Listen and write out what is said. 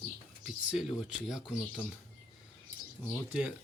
Підсилювач, чи як воно там. От є.